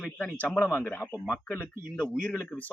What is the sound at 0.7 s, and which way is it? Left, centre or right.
Speech, left.